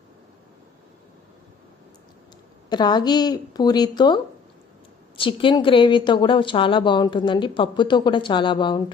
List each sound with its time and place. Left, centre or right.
2.6 s a woman's voice: centre